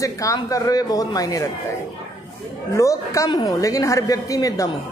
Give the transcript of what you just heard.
से काम कर रहे हो बहुत मायने रखता है। लोग कम हो लेकिन हर व्यक्ति में दम हो।